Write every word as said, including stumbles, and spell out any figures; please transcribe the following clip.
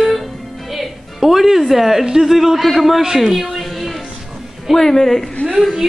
It, What is that? It doesn't even look like a mushroom. Wait a minute. Move you.